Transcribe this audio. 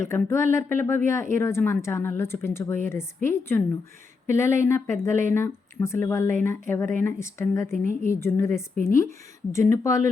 Welcome to Allaripilla Bhavya. ఈరోజు మన ఛానల్లో చూపించబోయే రెసిపీ జున్ను. పిల్లలైనా పెద్దలైనా ముసలి వాళ్ళైనా ఎవరైనా ఇష్టంగా తినే ఈ జున్ను రెసిపీని జున్ను పాలు.